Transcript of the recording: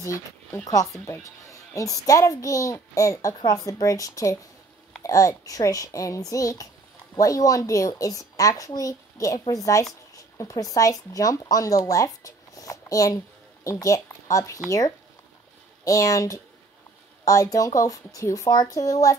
Zeke across the bridge. Instead of getting across the bridge to Trish and Zeke, what you want to do is actually get a precise jump on the left and get up here. And don't go too far to the left.